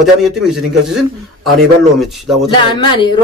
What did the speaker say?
Fatiyaan jetti isin hin garsiisin ani bal'oo miti daawwattoota. Laa ammaani.